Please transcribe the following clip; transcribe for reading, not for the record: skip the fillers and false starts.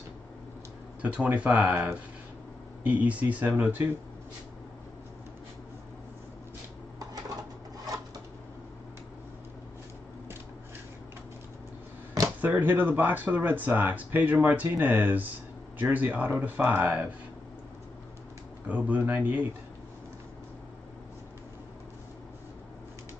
To 25. EEC 702. Third hit of the box for the Red Sox, Pedro Martinez, jersey auto to 5. Go Blue 98.